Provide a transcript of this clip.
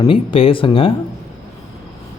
பண்ணி பேசுங்க.